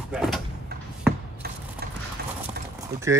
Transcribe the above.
Okay.